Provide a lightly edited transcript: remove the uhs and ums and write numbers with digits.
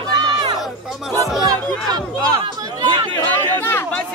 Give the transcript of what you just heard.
Hip hop eu sei.